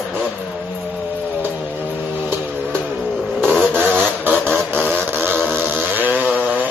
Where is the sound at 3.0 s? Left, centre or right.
Centre.